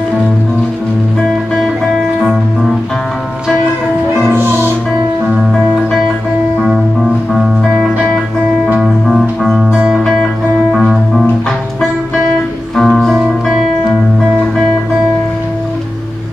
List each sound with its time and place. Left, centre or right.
4.4 s music: right
5.5 s music: centre
9.1 s music: centre
12.7 s music: centre